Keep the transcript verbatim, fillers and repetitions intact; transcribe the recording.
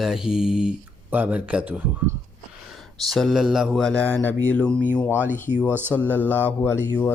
ওয়া বারাকাতুহু। সাল্লাল্লাহু আলা নবিয়িল উম্মি ওয়া আলিহি ওয়া সাল্লাল্লাহু আলাইহি।